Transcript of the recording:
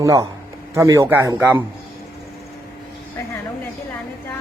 เนาะ ถ้ามีโอกาสแหมกำ ไปหาน้องแนนตี้ร้านนะเจ้า